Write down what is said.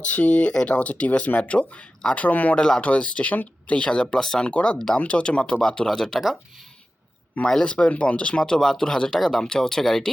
এটা হচ্ছে TVS metro, 18 model, 18 registration, 23,000 plus run করা। দাম হচ্ছে মাত্র 72,000 টাকা। মাইলেজ পাবেন 50, মাত্র 72,000 টাকা দাম চাওয়া হচ্ছে গাড়িটি।